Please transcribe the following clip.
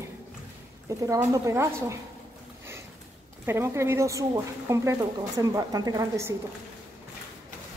Yo estoy grabando pedazos. Esperemos que el video suba completo porque va a ser bastante grandecito.